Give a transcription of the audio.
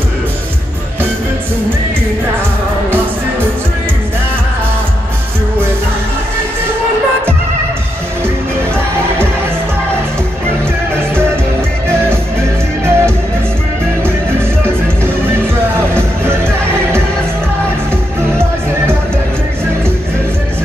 Give it to me now, lost in a dream now. Do it one more time. In the Vegas lights, we're gonna spend the weekend, the deep end, swimming with the sharks until we drown. The Vegas lights, the lies and affectations, sensations.